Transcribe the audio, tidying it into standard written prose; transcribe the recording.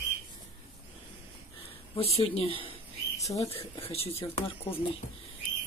Вот сегодня салат хочу сделать морковный.